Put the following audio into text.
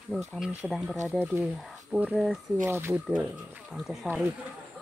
Ini kami sedang berada di Pura Siwa Buddha Pancasari.